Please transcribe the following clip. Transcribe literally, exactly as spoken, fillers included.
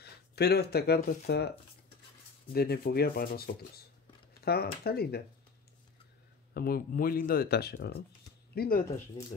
Pero esta carta está de Nepgear para nosotros. Está, está linda. Está muy, muy lindo detalle, ¿verdad? Lindo detalle, lindo.